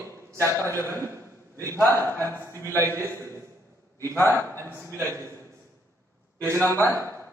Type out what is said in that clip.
Chapter 11, River and Civilization. River and Civilization, page number